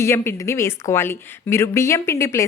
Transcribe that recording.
బియ్యం పిండిని వేసుకోవాలి. మీరు బియ్యం పిండి ప్లేస్.